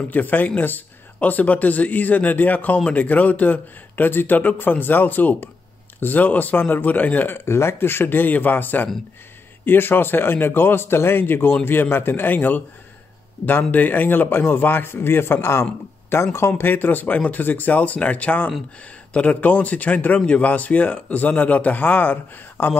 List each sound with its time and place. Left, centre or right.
0.1 s speech: left